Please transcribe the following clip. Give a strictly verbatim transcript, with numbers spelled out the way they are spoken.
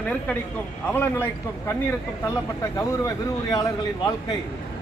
நெருக்கடிக்கும் அவல நிலைக்கும் கண்ணீருக்கும் தள்ளப்பட்ட கௌரவ விரிவுரையாளர்களின் வாழ்க்கை.